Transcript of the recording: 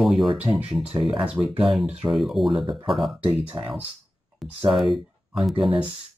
Draw your attention to as we're going through all of the product details. So I'm going to